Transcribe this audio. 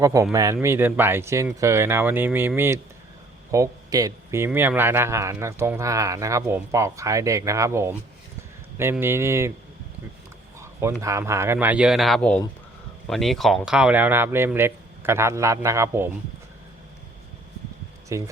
ก็ผมแมนมีดเดินป่าอีกเช่นเคยนะ วันนี้มีมีด พกเกตพรีเมียมลายทหารทรงทหารนะครับผมปอกคายเด็กนะครับผม เล่มนี้นี่ คนถามหากันมาเยอะนะครับผม วันนี้ของเข้าแล้วนะครับ เล่มเล็กกระทัดรัดนะครับผม สิน